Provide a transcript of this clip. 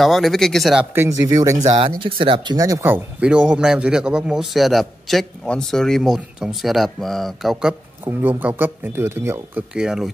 Chào bác đến với kênh xe đạp, kênh review đánh giá những chiếc xe đạp chính hãng nhập khẩu. Video hôm nay em giới thiệu các bác mẫu xe đạp Trek One Series 1, dòng xe đạp cao cấp, khung nhôm cao cấp đến từ thương hiệu cực kỳ là nổi.